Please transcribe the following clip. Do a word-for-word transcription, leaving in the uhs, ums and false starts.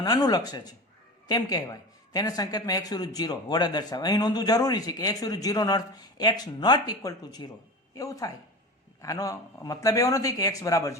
અનુલક્ષે છે તેમ કહેવાય. તેને સંકેતમાં એક્સ વિરુદ્ધ જીરો વડે દર્શાવે. અહીં નોંધવું જરૂરી છે કે એક્સ વિરુદ્ધ જીરોનો અર્થ x not equal to zero એવું થાય. આનો મતલબ એવો નથી કે એક્સ બરાબર.